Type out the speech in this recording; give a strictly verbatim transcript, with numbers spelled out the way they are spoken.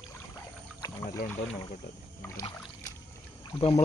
വല്ലതും ഉണ്ടോന്ന് നോക്കട്ടെ. അപ്പോൾ നമ്മൾ.